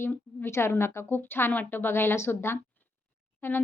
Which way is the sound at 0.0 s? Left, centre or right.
Left.